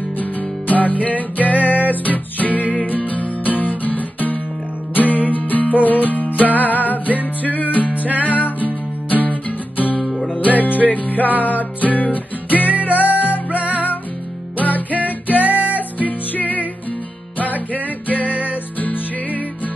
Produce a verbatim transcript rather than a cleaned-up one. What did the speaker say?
Why can't gas be cheap? Now we for drive into town or an electric car to get around. Why can't gas be cheap? Why can't gas be cheap?